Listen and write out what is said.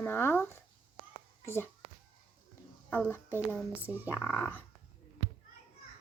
Al. Güzel. Allah belanızı ya.